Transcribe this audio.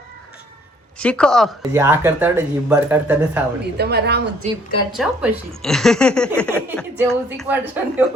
શીખો. હજી આ કરતા આવડે, જીભ બહાર કાઢતા નથી આવડતું. તમારે આમ જ જીભ કાઢશો પછી, જેવું શીખવાડશો ને એવું.